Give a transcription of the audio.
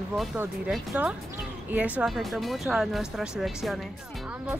Voto directo y eso afectó mucho a nuestras elecciones. Ambos.